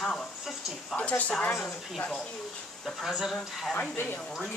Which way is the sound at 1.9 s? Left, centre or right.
Centre.